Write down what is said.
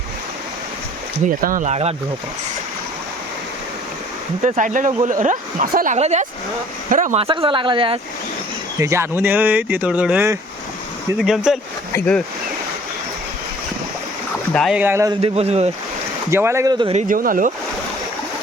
येताना लागला ढोप. ते साईडला गोल. अरे मासा लागला त्यास. अरे मासा कसा लागला त्यास? त्याच्या आतमध्ये ते थोडं थोडं ते गेम. चल ऐक, 10 एक लागला होता ते बस बस. जेवायला गेलो होतो घरी, जेवून आलो.